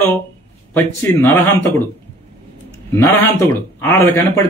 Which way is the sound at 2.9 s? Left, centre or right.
Centre.